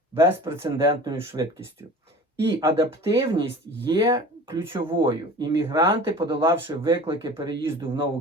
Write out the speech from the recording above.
Безпрецедентною швидкістю. І адаптивність є ключовою. Іммігранти, подолавши виклики переїзду в нову